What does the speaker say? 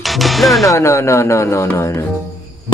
No, no, no, no, no, no, no, no.